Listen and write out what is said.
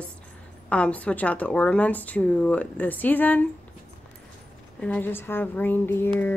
Switch out the ornaments to the season. And I just have reindeer.